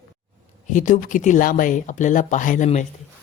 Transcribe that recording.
ही तोफ किती लांब आहे आपल्याला पाहायला मिळते.